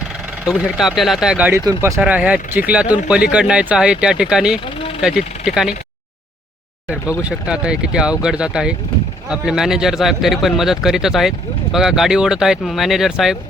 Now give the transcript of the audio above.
बघू शकता, आपल्याला आता या गाडीतून पसारा ह्या चिखलातून पलीकड न्यायचा आहे त्या ठिकाणी. तर बघू शकता आता हे किती अवघड जात आहे. आपले मॅनेजर साहेब तरी पण मदत करीतच आहेत. बघा, गाडी ओढत आहेत मॅनेजर साहेब.